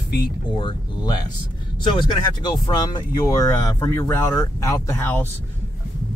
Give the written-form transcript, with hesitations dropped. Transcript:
Feet or less. So it's going to have to go from your router out the house.